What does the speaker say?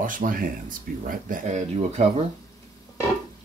Wash my hands. Be right back. Add you a cover.